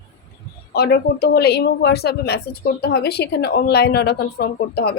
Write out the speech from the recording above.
Order করতে হলে imo হোয়াটসঅ্যাপে মেসেজ করতে হবে, সেখানে online order confirm করতে হবে।